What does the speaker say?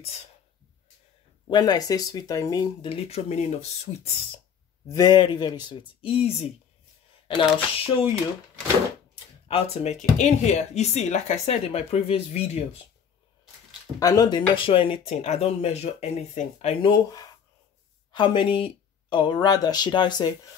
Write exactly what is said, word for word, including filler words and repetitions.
When I say sweet, I mean the literal meaning of sweet. Very, very sweet. Easy. And I'll show you how to make it. In here, you see, like I said in my previous videos, I know they measure anything. I don't measure anything. I know how many, or rather, should I say,